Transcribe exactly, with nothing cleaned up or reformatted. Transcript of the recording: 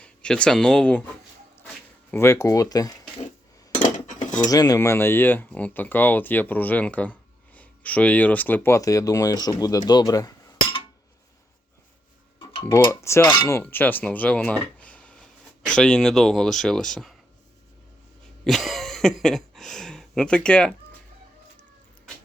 Чи це нову викувати. Пружини в мене є. Ось така от є пружинка. Якщо її розклепати, я думаю, що буде добре. Бо ця, ну, чесно, вже вона ще їй недовго лишилося. Ну таке.